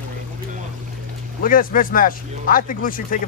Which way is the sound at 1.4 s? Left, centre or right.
Centre.